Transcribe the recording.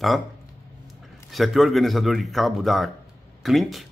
Tá? Esse aqui é o organizador de cabo da Klink.